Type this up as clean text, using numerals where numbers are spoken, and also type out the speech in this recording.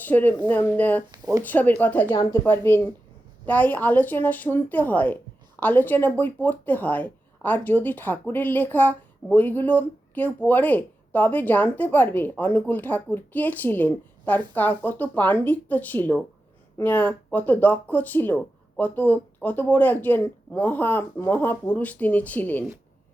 উৎসবের কথা জানতে পারবেন। তাই আলোচনা শুনতে হয়, আলোচনা বই পড়তে হয়। আর যদি ঠাকুরের লেখা বইগুলো কেউ পড়ে তবে জানতে পারবে অনুকূল ঠাকুর কে ছিলেন, তার কত পাণ্ডিত্য ছিল, কত দক্ষ ছিল, কত কত বড় একজন মহাপুরুষ তিনি ছিলেন।